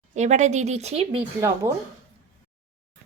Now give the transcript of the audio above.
এবারে দিয়ে দিচ্ছি বিট লবণ।